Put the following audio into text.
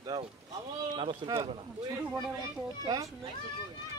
দাও। Nervous feel করবে না। ছোট বোনের মতো তো আসলে।